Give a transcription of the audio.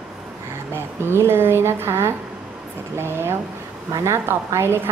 แบบนี้เลยนะคะ เสร็จแล้วมาหน้าต่อไปเลยค่ะ